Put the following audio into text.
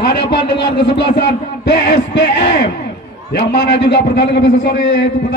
Hadapan dengan kesebelasan PSPM yang mana juga pertandingan besok sore itu.